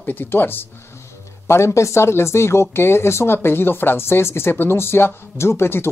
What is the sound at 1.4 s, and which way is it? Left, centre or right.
Speech, left.